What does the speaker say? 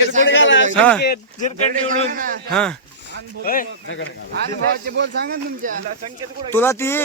हा. हा. बोल सांगा ना तुमच्या. तुला ती.